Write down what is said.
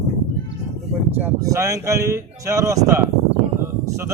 सायंकाळी 4 वाजता सदर.